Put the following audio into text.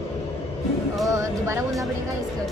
और दोबारा बोलना पड़ेगा इसके।